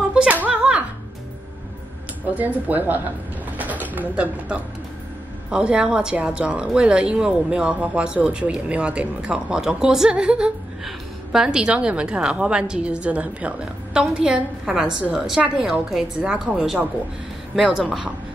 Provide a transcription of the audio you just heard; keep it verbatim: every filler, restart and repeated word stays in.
我不想画画，我今天是不会画它们，你们等不到。好，我现在画其他妆了。为了因为我没有要画画，所以我就也没有要给你们看我化妆过程。反正底妆给你们看啊，花瓣肌就是真的很漂亮，冬天还蛮适合，夏天也 OK，只是它控油效果没有这么好。